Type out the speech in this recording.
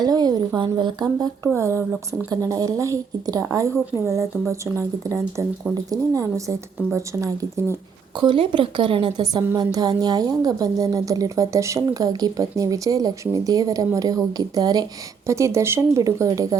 Hello everyone, welcome back to R Vlogs in Kannada. ಎಲ್ಲ ಹೇಗಿದ್ದೀರಾ? I hope ನೀವೆಲ್ಲ ತುಂಬ ಚೆನ್ನಾಗಿದ್ದೀರಾ ಅಂತ ಅಂದ್ಕೊಂಡಿದ್ದೀನಿ. ನಾನು ಸಹಿತ ತುಂಬ ಚೆನ್ನಾಗಿದ್ದೀನಿ. ಕೊಲೆ ಪ್ರಕರಣದ ಸಂಬಂಧ ನ್ಯಾಯಾಂಗ ಬಂಧನದಲ್ಲಿರುವ ದರ್ಶನ್ಗಾಗಿ ಪತ್ನಿ ವಿಜಯಲಕ್ಷ್ಮಿ ದೇವರ ಮೊರೆ ಹೋಗಿದ್ದಾರೆ. ಪತಿ ದರ್ಶನ್ ಬಿಡುಗಡೆಗಾಗಿ.